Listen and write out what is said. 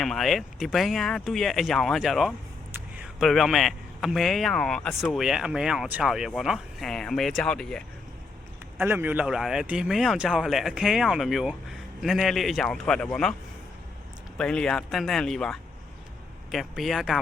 ပါတယ်ဒီဘီးကသူ့ရဲ့အရောင်ကကျတော့ဘယ်လိုပြောမလဲအမဲရောင်အစိုရဲ့အမဲရောင်6ရဲ့ပေါ့နော်အဲအမဲခြောက်တည်းရဲ့အဲ့လိုမျိုးလောက်လာတယ်ဒီအမဲရောင်ခြောက်ကလည်းအခဲရောင်လိုမျိုးနည်းနည်းလေးအရောင်ထွက်တယ်ပေါ့နော်ဘီးလေးကတန့်တန့်လေးပါ။ကဲဘေးက။